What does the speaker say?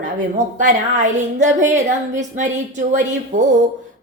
വിമുക്തനായി ലിംഗഭേദം വിസ്മരിച്ചു വരിപ്പൂ.